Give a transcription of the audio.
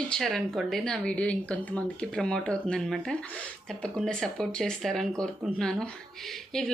ఇచ్చారనుకోండి, నా వీడియో ఇంకొంతమందికి ప్రమోట్ అవుతుందన్నమాట. తప్పకుండా సపోర్ట్ చేస్తారని కోరుకుంటున్నాను. ఈ